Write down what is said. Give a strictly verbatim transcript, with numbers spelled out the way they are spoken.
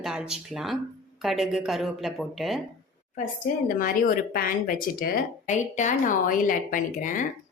தாளிச்சிக்கலாம். கடுகு, கருவேப்பிலை போட்டு. ஃபஸ்ட்டு இந்த மாதிரி ஒரு பேன் வச்சுட்டு லைட்டாக நான் ஆயில் ஆட் பண்ணிக்கிறேன்.